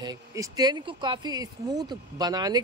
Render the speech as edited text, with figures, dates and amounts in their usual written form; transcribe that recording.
Steering को काफी smooth बनाने।